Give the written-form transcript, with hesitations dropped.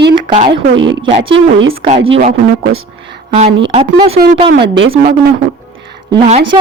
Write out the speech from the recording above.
काय होईल याची मुळीच काळजी वाहू नकोस आणि आत्मस्वरूपामध्येच मग्न हो. लहानशा.